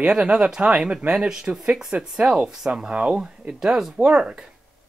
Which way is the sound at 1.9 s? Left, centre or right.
Right.